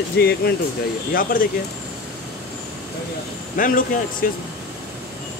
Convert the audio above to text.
जी एक मिनट रुक जाइए, यहाँ पर देखिए मैम, लुक यहाँ, एक्सक्यूज।